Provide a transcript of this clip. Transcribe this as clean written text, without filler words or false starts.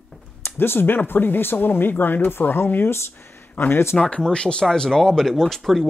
This has been a pretty decent little meat grinder for a home use. I mean, it's not commercial size at all, but it works pretty well.